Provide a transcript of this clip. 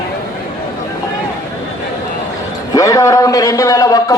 ఏడవ రౌండ్ 2001.